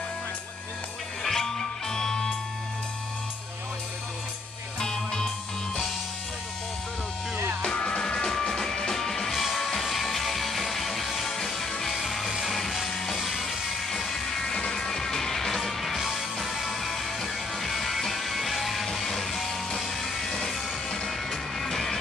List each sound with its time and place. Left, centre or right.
1.2 s music: centre
4.7 s music: centre
7.6 s music: left